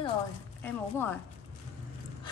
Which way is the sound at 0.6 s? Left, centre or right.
Centre.